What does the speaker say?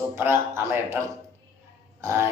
சூப்பராக அமையட்டும்.